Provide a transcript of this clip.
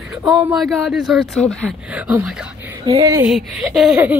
Oh my god, this hurts so bad. Oh my god. Annie, Annie.